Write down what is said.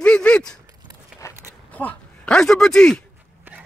Vite, vite. 3. Reste petit.